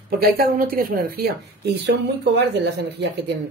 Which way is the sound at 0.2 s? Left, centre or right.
Right.